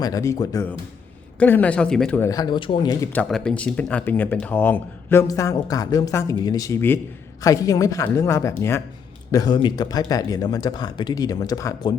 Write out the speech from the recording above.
ม่แล้วดีกว่าเดิม ก็เลยทำนายชาวราศีเมถุนหลายท่านเลยว่าช่วงนี้หยิบจับอะไรเป็นชิ้นเป็นอันเป็นเงินเป็นทอง เริ่มสร้างโอกาสเริ่มสร้างสิ่งดีๆในชีวิต ใครที่ยังไม่ผ่านเรื่องราวแบบนี้ The Hermit กับไพ่แปดเหรียญนะมันจะผ่านไปด้วยดีเดี๋ยวมันจะผ่านพ้น